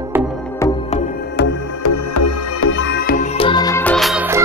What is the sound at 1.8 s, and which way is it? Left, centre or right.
Music, left.